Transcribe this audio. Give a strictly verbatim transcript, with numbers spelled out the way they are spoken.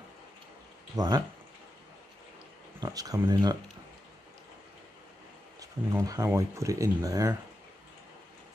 That. That's coming in at, depending on how I put it in there,